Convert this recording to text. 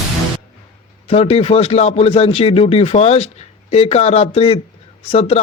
31stला पोलिसांची duty first. एका रात्रीत 17.